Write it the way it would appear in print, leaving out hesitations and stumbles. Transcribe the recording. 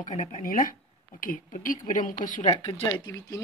Akan dapat ni lah. Okey, pergi kepada muka surat kerja aktiviti ni.